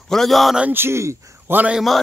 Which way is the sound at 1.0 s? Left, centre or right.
Right.